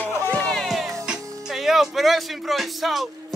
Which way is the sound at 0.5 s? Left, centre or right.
Centre.